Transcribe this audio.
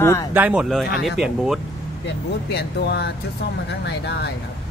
บูชได้หมดเลย อันนี้เปลี่ยนบูช เปลี่ยนบูชเปลี่ยนตัวชุดซ่อมมาข้างในได้ครับ